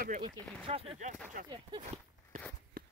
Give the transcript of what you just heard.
Cover it with your hand. Trust me, Justin, trust me. Yeah.